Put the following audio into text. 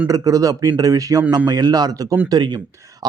இருக்கிறது அப்படின்ற விஷயம் நம்ம எல்லாத்துக்கும் தெரியும்.